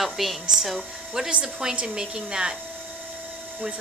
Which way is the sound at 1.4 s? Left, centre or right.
Centre.